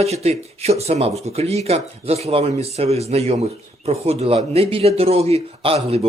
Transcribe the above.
Що сама вузькоколійка, за словами місцевих знайомих, проходила не біля дороги, а глибоко.